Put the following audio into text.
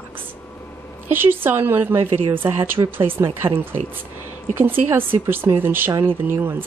As you saw in one of my videos, I had to replace my cutting plates. You can see how super smooth and shiny the new ones